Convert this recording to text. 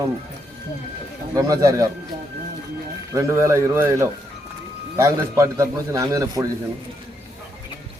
రమణాచారి గారు 2020లో కాంగ్రెస్ పార్టీ తరఫు నుంచి నా మీదనే పోటీ చేశాను.